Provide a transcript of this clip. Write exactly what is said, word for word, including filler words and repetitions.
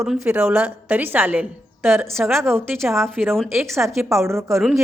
करून फिरवलं तरी चालेल. तर सगळा गवती चहा फिरवून एकसारखी पावडर करून घे.